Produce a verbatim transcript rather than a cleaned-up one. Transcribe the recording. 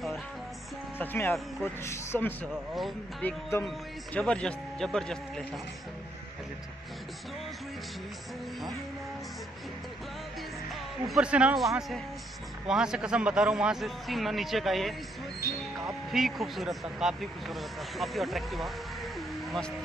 और सच में यार कुछ एकदम जबरदस्त जबरदस्त प्लेस है। हाँ? ऊपर से ना वहाँ से वहाँ से कसम बता रहा हूँ, वहाँ से सीन ना नीचे का ये काफ़ी खूबसूरत था, काफ़ी खूबसूरत था, काफ़ी अट्रैक्टिव था, मस्त।